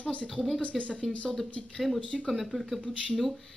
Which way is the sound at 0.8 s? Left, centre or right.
Left.